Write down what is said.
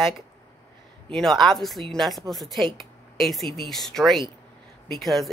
You know, obviously you're not supposed to take ACV straight because